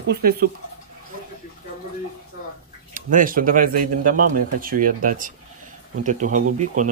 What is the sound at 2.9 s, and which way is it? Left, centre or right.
Speech, right.